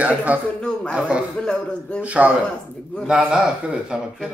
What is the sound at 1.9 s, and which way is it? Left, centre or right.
A man's voice, right.